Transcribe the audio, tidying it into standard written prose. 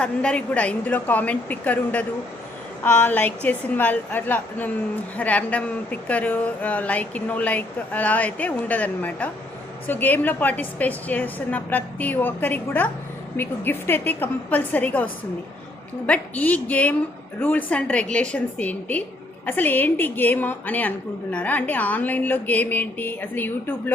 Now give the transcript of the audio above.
అందరికి కూడా ఇందులో కామెంట్ పిక్కర్ ఉండదు. లైక్ చేసిన వాళ్ళు అట్లా random picker, like no like అలా అయితే ఉండదన్నమాట. సో గేమ్లో పార్టిసిపేట్ చేస్తున్న ప్రతి ఒక్కరికి కూడా మీకు గిఫ్ట్ అయితే కంపల్సరీగా వస్తుంది. బట్ ఈ game rules and regulations ఏంటి, అసలు ఏంటి గేమ్ అని అనుకుంటున్నారా? అంటే ఆన్లైన్లో గేమ్ ఏంటి, అసలు యూట్యూబ్లో.